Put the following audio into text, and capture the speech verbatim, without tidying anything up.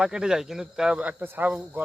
কেটে যায়, কিন্তু তা একটা সাপ।